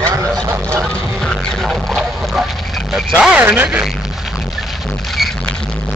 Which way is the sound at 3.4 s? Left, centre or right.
Right.